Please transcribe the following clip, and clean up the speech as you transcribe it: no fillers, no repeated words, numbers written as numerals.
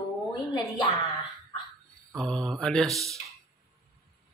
Oh, inilah dia. Oh, alias.